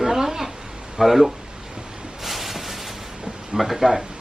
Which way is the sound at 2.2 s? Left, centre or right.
Centre.